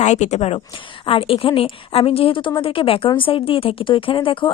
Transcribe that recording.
নাই পেতে পারো। আর এখানে আমি যেহেতু তোমাদেরকে ব্যাকরণ সাইড দিয়ে থাকি, তো এখানে দেখো।